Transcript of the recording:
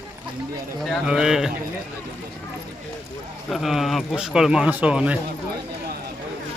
હવે પુષ્કળ માણસો અને.